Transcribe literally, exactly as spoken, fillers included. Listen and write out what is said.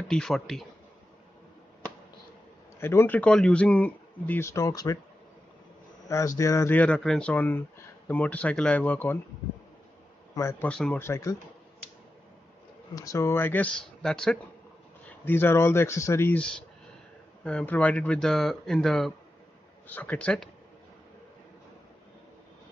T forty. I don't recall using these Torx bit, as they are a rare occurrence on the motorcycle I work on, my personal motorcycle. So I guess that's it. These are all the accessories, uh, provided with the in the socket set.